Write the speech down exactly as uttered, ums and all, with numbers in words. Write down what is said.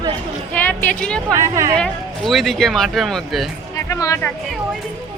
হ্যাঁ, পেছনে ফটো। ওইদিকে মাঠের মধ্যে। একটা মাঠ আছে।